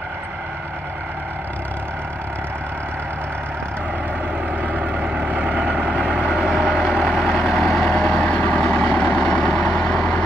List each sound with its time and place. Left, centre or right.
4.6 s vehicle: right
5.9 s vehicle: centre